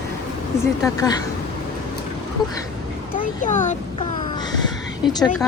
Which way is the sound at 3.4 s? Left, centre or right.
Left.